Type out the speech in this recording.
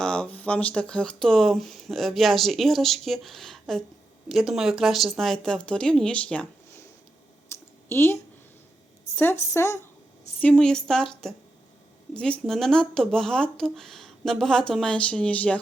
Вам ж так, хто в'яже іграшки, я думаю, ви краще знаєте авторів, ніж я. І це все, всі мої старти. Звісно, не надто багато, набагато менше, ніж я.